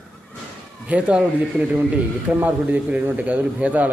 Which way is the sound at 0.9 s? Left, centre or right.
Centre.